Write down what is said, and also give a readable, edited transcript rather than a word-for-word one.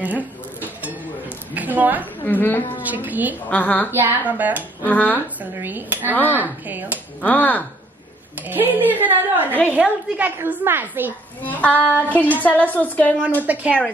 Quinoa, chickpea, cucumber, celery, kale. Kale re na le yona. Re healthy ka Christmas. Can you tell us what's going on with the carrots?